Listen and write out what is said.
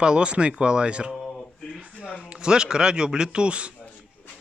Полосный эквалайзер. Флешка, радио, Bluetooth.